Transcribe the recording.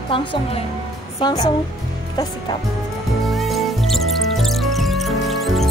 Langsung nih. Langsung kita sikat.